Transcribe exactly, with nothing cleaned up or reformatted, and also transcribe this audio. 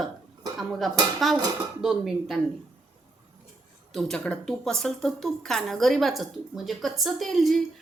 का मग आपण पाहू दोन मिनिटांनी. तुमच्याकडं तूप असेल तर तूप खा ना, गरिबाचं तूप म्हणजे कच्चं तेल जी.